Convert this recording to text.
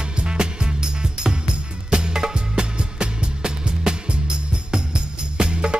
(no speech)